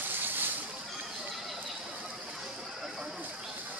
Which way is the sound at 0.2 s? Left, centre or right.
Right.